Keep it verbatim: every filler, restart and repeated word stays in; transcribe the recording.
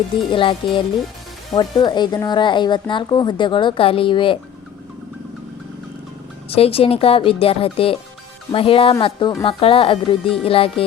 ಇಲಾಖೆಯಲ್ಲಿ ಒಟ್ಟು ಐದುನೂರ ಐವತ್ನಾಲ್ಕು ಹುದ್ದೆಗಳು ಖಾಲಿ ಇವೆ. ಶೈಕ್ಷಣಿಕ ವಿದ್ಯಾರ್ಹತೆ: ಮಹಿಳಾ ಮತ್ತು ಮಕ್ಕಳ ಅಭಿವೃದ್ಧಿ ಇಲಾಖೆ.